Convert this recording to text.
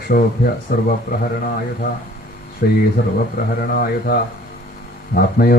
ക്ഷോഭ്യ സർവപ്രഹരണായുധ Shri സർവപ്രഹരണായുധ ആത്മയോ.